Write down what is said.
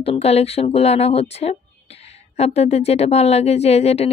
নতুন কালেকশনগুলো আনা হচ্ছে। আপনাদের যেটা ভালো লাগে, যে যেটা।